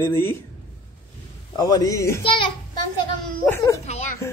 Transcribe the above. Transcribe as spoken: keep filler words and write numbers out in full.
नहीं अमरी। चलो कम से कम मुंह तो दिखाया।